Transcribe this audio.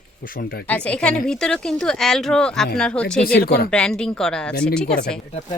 পোর্শনটা। আচ্ছা, এখানে ভিতরেও কিন্তু অ্যালরো আপনার হচ্ছে যেরকম ব্র্যান্ডিং করা আছে, ঠিক আছে। এটা।